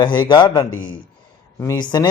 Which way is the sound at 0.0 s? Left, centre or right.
Centre.